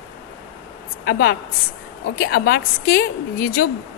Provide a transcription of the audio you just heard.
Abacus. Okay, abacus के ये जो